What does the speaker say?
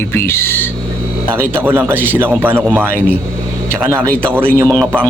Peace. Nakita ko lang kasi sila kung paano kumain eh. Tsaka nakita ko rin yung mga pang